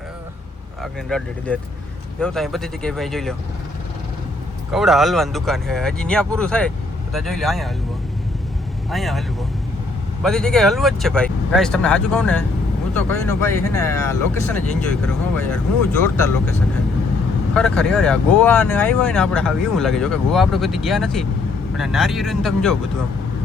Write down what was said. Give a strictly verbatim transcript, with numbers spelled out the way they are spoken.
આગળ દાડી દેત દેવતા અહીં બધી જગ્યાએ ભાઈ જોઈ લો, કવડા હલવાની દુકાન છે. હજી ન્યા પૂરું થાય તો જોઈ લો, અહીંયા હલવો, અહીંયા હલવો, બધી જગ્યાએ હલવો જ છે ભાઈ. ગાઈસ, તમને સાચું કહું ને, હું તો કહ્યું ને ભાઈ, છે ને આ લોકેશન જ એન્જોય કરું હું ભાઈ યાર. હું જોરદાર લોકેશન છે ખરેખર યાર. આ ગોવા ને આવ્યો હોય ને આપણે, હાવ એવું લાગે છે કે ગોવા આપણે કદી ગયા નથી, પણ આ નારિયેળ તમે જો બધું આમ.